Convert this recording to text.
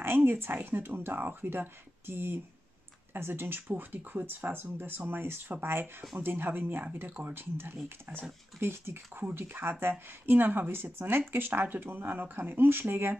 Eingezeichnet und da auch wieder den Spruch, die Kurzfassung, der Sommer ist vorbei, und den habe ich mir auch wieder Gold hinterlegt. Also richtig cool die Karte. Innen habe ich es jetzt noch nicht gestaltet und auch noch keine Umschläge.